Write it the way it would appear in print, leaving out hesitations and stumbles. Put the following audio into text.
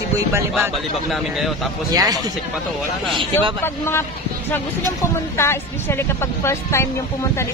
Boy Balibag. Babalibag namin kayo, tapos Yan. Mabagsik pa to, wala na. So, pag mga sa gusto niyong pumunta, especially kapag first time niyong pumunta.